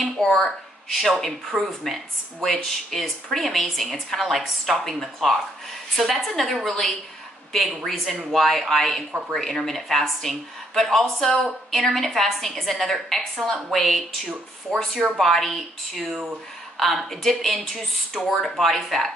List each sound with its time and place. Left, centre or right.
0.2 s a woman's voice: centre